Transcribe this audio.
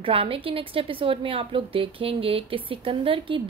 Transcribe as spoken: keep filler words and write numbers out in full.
ड्रामे की next episode में आप लोग देखेंगे कि सिकंदर की।